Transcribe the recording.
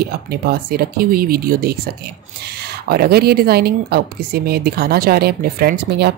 अपने पास से रखी हुई वीडियो देख सकें। और अगर ये डिज़ाइनिंग आप किसी में दिखाना चाह रहे हैं अपने फ्रेंड्स में या।